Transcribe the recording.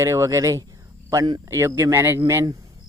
वगैरे, पण योग्य मॅनेजमेंट.